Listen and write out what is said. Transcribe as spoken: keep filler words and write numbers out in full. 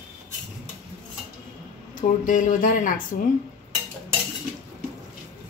થોડું તેલ વધારે નાખશું.